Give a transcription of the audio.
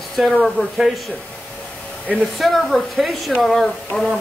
Center of rotation. And the center of rotation on our